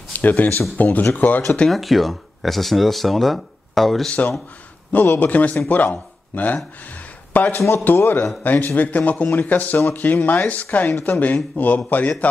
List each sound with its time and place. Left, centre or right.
0.2 s a man's voice: left
1.7 s speech: centre
4.9 s a man's voice: left